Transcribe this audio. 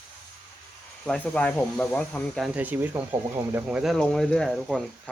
ไลฟ์สไตล์ผมแบบว่าทำการใช้ชีวิตของผมเดี๋ยวผมก็จะลงเรื่อยๆทุกคน